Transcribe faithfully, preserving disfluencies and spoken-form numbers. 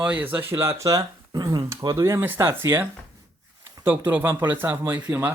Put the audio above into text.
Moje zasilacze. Ładujemy stację, tą, którą Wam polecałem w moich filmach.